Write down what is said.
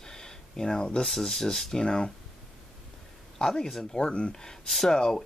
You know, this is just, you know, I think it's important. So